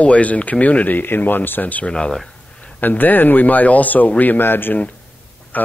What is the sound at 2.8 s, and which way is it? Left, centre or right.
Speech, left.